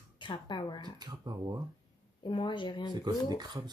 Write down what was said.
Craparois. Craparois. Et moi, j'ai rien du C'est quoi? C'est des crabes?